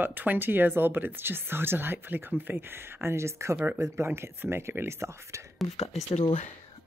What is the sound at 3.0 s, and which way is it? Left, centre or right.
Speech, right.